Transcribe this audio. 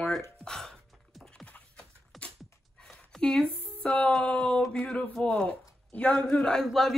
He's so beautiful. Younghoon, I love